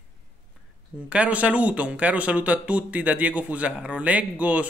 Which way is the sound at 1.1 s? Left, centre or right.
Right.